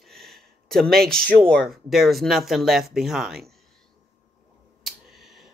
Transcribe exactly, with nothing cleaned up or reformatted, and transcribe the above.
to make sure there's nothing left behind.